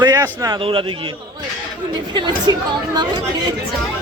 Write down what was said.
আস না দৌড়াতে গিয়ে। ফেলেছি, কম দামে।